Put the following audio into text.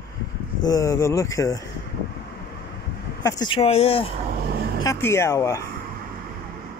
The liquor. Have to try the happy hour.